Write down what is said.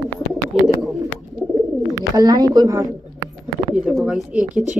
ये देखो, निकलना नहीं कोई बाहर। ये देखो गाइस, एक ही।